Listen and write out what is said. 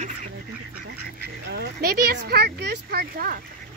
But I think it's a duck, actually. Oh, Maybe it's part goose, part duck.